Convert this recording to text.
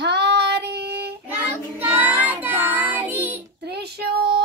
Gangadhari. Trishul.